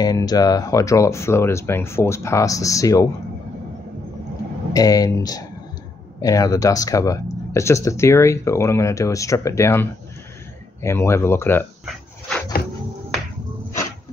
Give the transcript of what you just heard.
And hydraulic fluid is being forced past the seal and out of the dust cover. It's just a theory, but what I'm going to do is strip it down and we'll have a look at it.